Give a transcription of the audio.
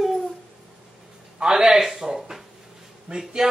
Adesso mettiamo.